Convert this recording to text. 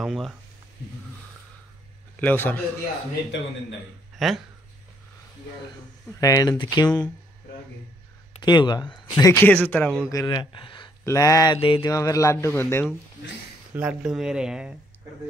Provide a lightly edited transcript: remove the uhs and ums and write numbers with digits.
आऊंगा। लो सर। हैं? रहने दे, क्यों? के होगा? देखिए सुथरा मुंह कर रहा। ले दे दूंगा फिर, लाडू कौन दूं? लाडू मेरे हैं।